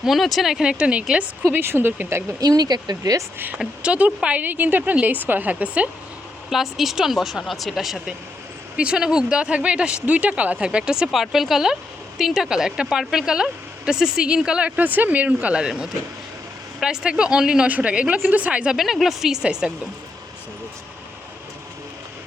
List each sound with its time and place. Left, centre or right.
0.0 s speech: centre
1.5 s speech: right
2.4 s speech: right
2.9 s speech: right
3.3 s speech: right
6.5 s speech: centre
8.7 s speech: centre
14.8 s speech: right
18.8 s speech: centre